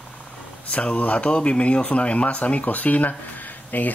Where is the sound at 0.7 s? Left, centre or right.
Left.